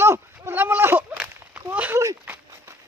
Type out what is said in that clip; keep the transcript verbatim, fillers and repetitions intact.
มันแล้วมาแล้ว โอ้ย